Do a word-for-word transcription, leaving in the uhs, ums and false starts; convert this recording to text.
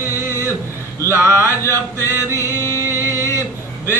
लाज अब तेरी।